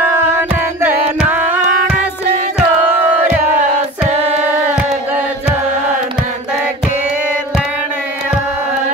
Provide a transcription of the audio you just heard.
गजानंद नाणस जोर्या से, गजानंद खेलण।